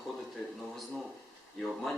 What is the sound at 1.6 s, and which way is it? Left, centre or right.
Speech, centre.